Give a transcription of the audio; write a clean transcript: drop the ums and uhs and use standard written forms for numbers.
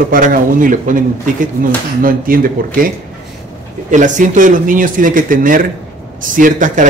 Paran a uno y le ponen un ticket, uno no entiende por qué. El asiento de los niños tiene que tener ciertas características.